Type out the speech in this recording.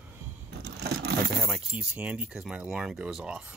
I like to have my keys handy because my alarm goes off.